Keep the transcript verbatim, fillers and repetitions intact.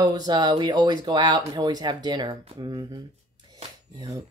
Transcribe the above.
Uh, we'd always go out and always have dinner. Mm-hmm. Yep.